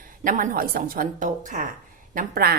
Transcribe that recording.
น้ำมันหอย 2 ช้อนโต๊ะค่ะ น้ำปลา